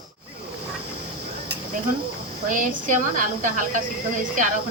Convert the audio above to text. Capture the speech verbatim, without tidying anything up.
দেখুন হয়ে এসছে আমার আলুটা হালকা সিদ্ধ হয়ে এসছে। আরও।